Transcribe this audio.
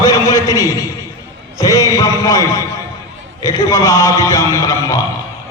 মূলে তিনি, সেই ব্রহ্মই একমেবাদ্বিতীয়ং ব্রহ্ম।